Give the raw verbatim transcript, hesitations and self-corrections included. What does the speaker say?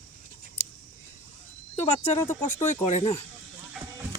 তো বাচ্চারা তো কষ্টই করে না।